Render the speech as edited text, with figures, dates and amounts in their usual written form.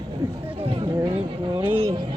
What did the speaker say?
Brody.